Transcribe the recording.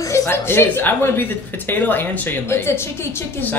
That is. I want to be the potato and chicken leg. It's a chicky chicken leg.